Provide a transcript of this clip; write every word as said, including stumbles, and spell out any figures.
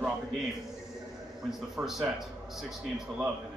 Drop a game. Wins the first set, six games to love.